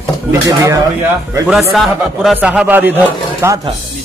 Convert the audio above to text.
विजय भैया, पूरा शाहबाद इधर कहाँ था?